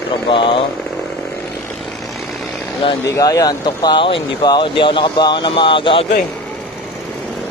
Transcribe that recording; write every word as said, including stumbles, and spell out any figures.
Trabaho. Wala, hindi kaya. Antok pa ako. Hindi pa ako, hindi ako nakabangon na maaga-aga eh.